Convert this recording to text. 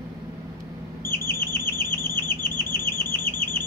(no speech)